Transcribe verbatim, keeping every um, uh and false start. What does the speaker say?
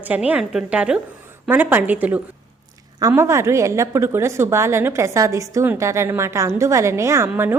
అని అంటుంటారు మన పండితులు. అమ్మవారు ఎల్లప్పుడూ కూడా శుభాలను ప్రసాదిస్తూ ఉంటారనమాట. అందువలనే అమ్మను.